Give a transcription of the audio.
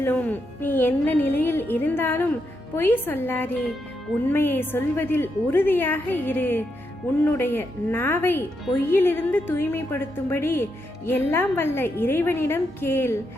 நீ எந்த நிலையில் இருந்தாலும் பொய் சொல்லாதே. உண்மையை சொல்வதில் உறுதியாக இரு. உன்னுடைய நாவை பொய்யிலிருந்து தூய்மைப்படுத்தும்படி எல்லாம் வல்ல இறைவனிடம் கேள்.